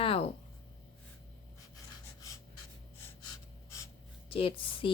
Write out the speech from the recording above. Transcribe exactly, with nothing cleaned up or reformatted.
า เจ็ด สี่